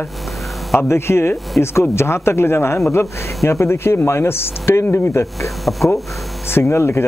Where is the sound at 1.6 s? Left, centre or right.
Left.